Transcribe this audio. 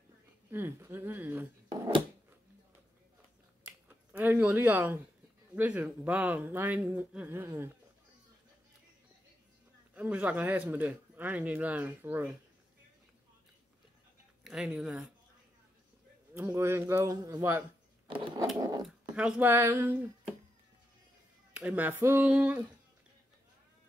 I ain't gonna leave y'all. This is bomb. I ain't. I wish I could have some of this. I ain't even lying, for real. I ain't even lying. I'm gonna go ahead and go and watch Housewives and my food.